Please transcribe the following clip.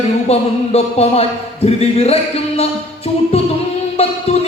രൂപമുണ്ടൊപ്പമായി ധൃതി വിറയ്ക്കുന്ന ചൂട്ടുതുമ്പത്തു.